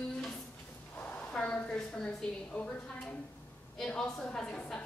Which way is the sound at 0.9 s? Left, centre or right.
Centre.